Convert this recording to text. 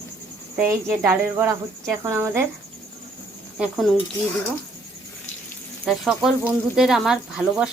তো এই যে ডালের বড়া হচ্ছে এখন আমাদের, এখন উল্টিয়ে দিব। তা সকল বন্ধুদের আমার ভালোবাসা।